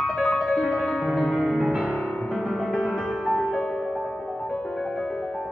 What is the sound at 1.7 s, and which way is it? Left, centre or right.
Music, right.